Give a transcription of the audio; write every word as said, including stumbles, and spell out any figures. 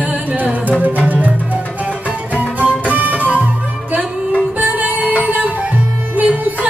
كم بنينا من.